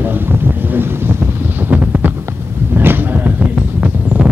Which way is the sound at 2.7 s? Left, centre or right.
Right.